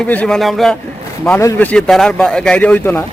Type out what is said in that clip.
বেশি মানে আমরা মানুষ বেশি, তারার গাড়ি হইতো না।